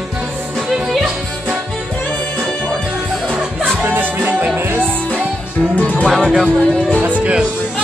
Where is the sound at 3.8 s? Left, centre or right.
Right.